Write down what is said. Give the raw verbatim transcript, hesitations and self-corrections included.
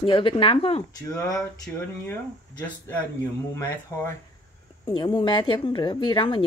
Nhớ Việt Nam không? Chưa, chưa nhớ. Just uh, nhớ mù mẹ thôi. Nhớ mù mẹ thì không rửa vì răng mà.